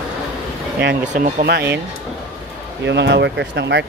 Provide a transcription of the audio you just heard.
Yan, gusto mo kumain, yung mga workers ng Mark.